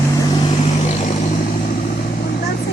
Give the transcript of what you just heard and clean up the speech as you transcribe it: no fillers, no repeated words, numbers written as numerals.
Bundan.